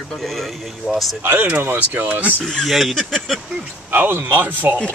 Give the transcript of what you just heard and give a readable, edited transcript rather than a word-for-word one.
Yeah, you lost it. I didn't almost kill us. Yeah, you. That wasn't my fault.